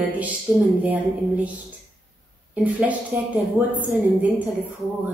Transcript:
Die Stimmen werden im Licht, im Flechtwerk der Wurzeln im Winter gefroren.